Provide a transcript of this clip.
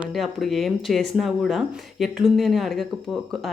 అండి. అప్పుడు ఏం చేసినా కూడా ఎట్లుంది అని.